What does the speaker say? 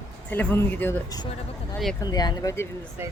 Telefonum gidiyordu. Şu araba kadar yakındı yani, böyle dibimizdeydi.